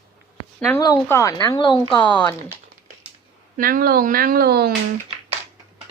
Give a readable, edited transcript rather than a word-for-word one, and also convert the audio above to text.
นั่งลงก่อน นั่งลงก่อน นั่งลง นั่งลง